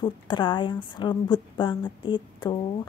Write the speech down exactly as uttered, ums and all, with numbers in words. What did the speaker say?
Sutra yang lembut banget itu.